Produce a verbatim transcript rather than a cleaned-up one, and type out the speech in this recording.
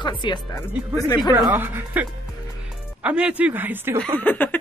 Can't see us then. You can probably see Greta. I'm here too, guys, still.